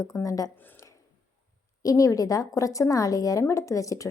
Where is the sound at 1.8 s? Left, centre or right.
Left.